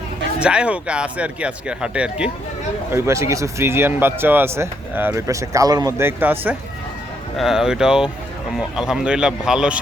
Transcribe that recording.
যাই হোক আছে আর কি আজকের হাটে আর কি। ওই পাশে কিছু ফ্রিজিয়ান বাচ্চাও আছে, আর ওই পাশে কালোর মধ্যে একটা আছে, ওইটাও আলহামদুলিল্লাহ ভালো।